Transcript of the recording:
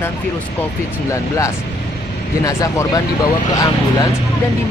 Virus COVID-19. Jenazah korban dibawa ke ambulans dan